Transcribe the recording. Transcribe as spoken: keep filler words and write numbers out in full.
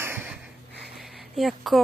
Jako.